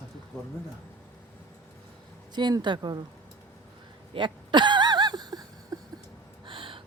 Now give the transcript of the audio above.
Support করবে না। চিন্তা করো একটা।